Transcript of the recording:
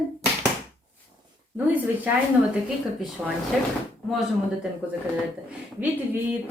Ну і, звичайно, отакий капюшончик. Можемо дитинку закрити від вітру.